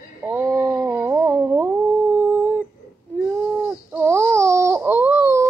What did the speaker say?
Oh, oh, oh.